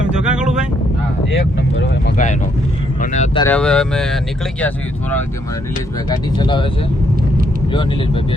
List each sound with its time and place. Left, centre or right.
0.1 s vehicle: centre
1.8 s speech: left
3.4 s speech: centre
6.1 s speech: centre
7.7 s speech: centre